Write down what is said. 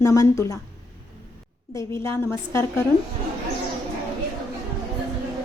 नमन तुला. देवीला नमस्कार करून.